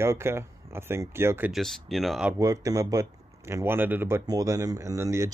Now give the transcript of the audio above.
Yoka. I think Yoka just, you know, outworked him a bit and wanted it a bit more than him. And then the